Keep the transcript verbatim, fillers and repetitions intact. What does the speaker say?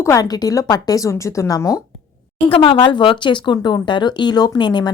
క్వాంటిటీలో పట్టేసి ఉంచుతున్నాము. ఇంకా మా వాళ్ళు వర్క్ చేసుకుంటూ ఉంటారు. ఈ లోపు నేనేమన్నా.